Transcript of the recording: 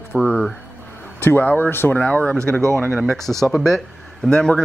For 2 hours. So in an hour, I'm just gonna go and I'm gonna mix this up a bit, and then we're gonna